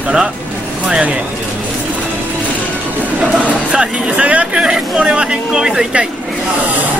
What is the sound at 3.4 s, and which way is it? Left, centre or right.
Speech, right.